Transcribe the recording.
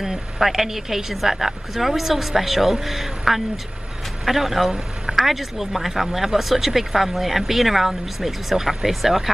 And like any occasions like that, because they're always so special. And I don't know, I just love my family. I've got such a big family and being around them just makes me so happy, so I can't.